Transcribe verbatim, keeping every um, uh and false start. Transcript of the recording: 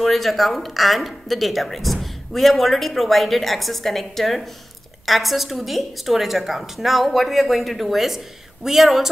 Storage account and the Databricks. We have already provided Access Connector access to the storage account. Now what we are going to do is we are also